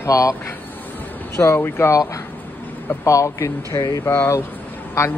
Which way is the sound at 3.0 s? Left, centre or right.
Left.